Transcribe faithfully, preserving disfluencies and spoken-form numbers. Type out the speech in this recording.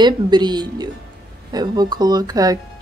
Brilho. Eu vou colocar